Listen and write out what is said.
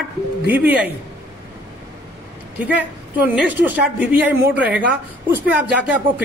VBI, ठीक है, जो next to start VBI mode रहेगा उस पर आप जाके आपको।